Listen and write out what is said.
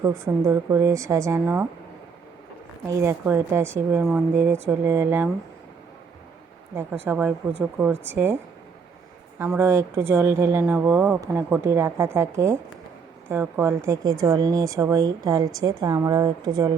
খুব সুন্দর করে সাজানো। এই দেখো, এটা শিবের মন্দিরে চলে এলাম। দেখো সবাই পুজো করছে, আমরাও একটু জল ঢেলে নেব। ওখানে ঘটি রাখা থাকে, তো কল থেকে জল নিয়ে সবাই ঢালছে, তো আমরাও একটু জল।